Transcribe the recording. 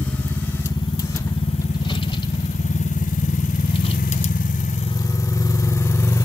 (no speech)